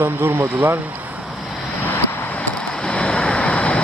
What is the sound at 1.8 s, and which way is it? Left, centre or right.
Vehicle, left.